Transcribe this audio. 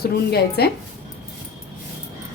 पसरून घ्यायचं आहे.